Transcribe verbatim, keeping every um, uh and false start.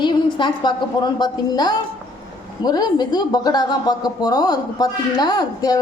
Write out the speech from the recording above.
Evening snacks பார்க்க போகிறோம்னு பார்த்தீங்கன்னா ஒரு மெது பகடா தான் பார்க்க போகிறோம். அதுக்கு பார்த்தீங்கன்னா அதுக்கு தேவை.